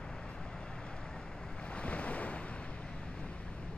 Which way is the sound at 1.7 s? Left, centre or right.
Left.